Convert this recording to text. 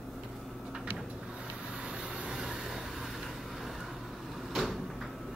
(no speech)